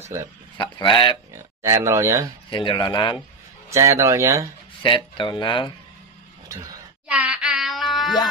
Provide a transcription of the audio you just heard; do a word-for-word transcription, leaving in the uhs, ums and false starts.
Subscribe. Subscribe. Ya. Channelnya, Sendolanan. Channelnya Set Tonal. Aduh. Ya Allah.